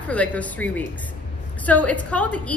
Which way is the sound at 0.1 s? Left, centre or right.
Centre.